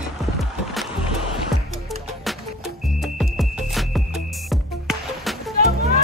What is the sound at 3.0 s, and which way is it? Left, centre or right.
Music, centre.